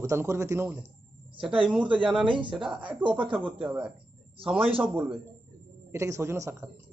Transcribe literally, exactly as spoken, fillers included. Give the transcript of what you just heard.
যোগদান করবে তৃণমূলে? সেটা এই মুহূর্তে জানা নেই, সেটা একটু অপেক্ষা করতে হবে আর কি, সময়ই সব বলবে। এটা কি সৌজন্য সাক্ষাৎ?